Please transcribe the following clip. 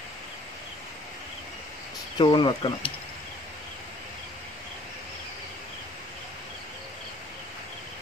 Stone വെക്കണം.